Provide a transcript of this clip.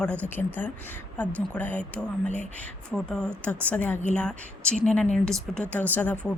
ಕೊಡೋದಕ್ಕಿಂತ ಅದನ್ನು ಕೂಡ ಆಯಿತು. ಆಮೇಲೆ ಫೋಟೋ ತೆಗ್ಸೋದೇ ಆಗಿಲ್ಲ. ಚಿನ್ನಿನ ನಿಂದ್ರಿಸ್ಬಿಟ್ಟು ತೆಗ್ಸೋದ ಫೋಟೋ.